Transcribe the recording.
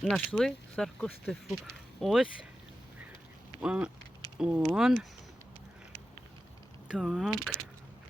Нашли саркостифу. Ось. Он. Так.